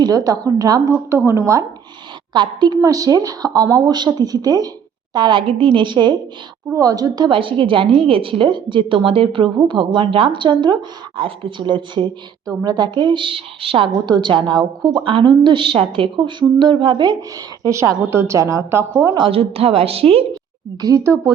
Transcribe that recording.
তখন রামভক্ত হনুমান কার্তিক মাসের অমাবস্যা তিথিতে তার আগের দিন এসে পুরো অযোধ্যাবাসীকে জানিয়ে গেছিল যে তোমাদের প্রভু ভগবান রামচন্দ্র আসতে চলেছে, তোমরা তাকে স্বাগত জানাও, খুব আনন্দের সাথে খুব সুন্দরভাবে স্বাগত জানাও। তখন অযোধ্যাবাসী ঘৃত।